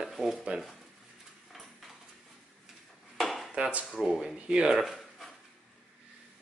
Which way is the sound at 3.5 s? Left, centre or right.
Right.